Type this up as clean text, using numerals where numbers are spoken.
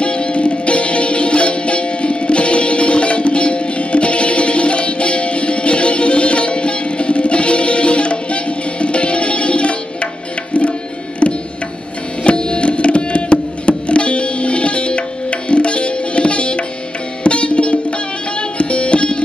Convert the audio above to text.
(no speech)